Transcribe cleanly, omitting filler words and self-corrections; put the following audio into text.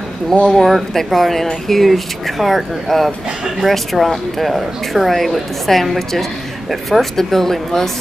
More work, they brought in a huge carton of restaurant tray with the sandwiches. At first the building was